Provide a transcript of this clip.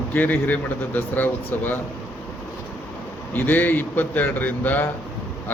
ಹುಕ್ಕೇರಿ ಹಿರೇಮಠದ ದಸರಾ ಉತ್ಸವ ಇದೇ 22ರಿಂದ.